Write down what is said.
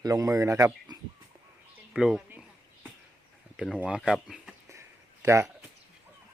ลงมือนะครับ ปลูก เป็นหัวครับ จะ